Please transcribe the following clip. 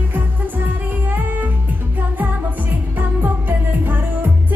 같은 자리에 변함없이 반복되는 하루.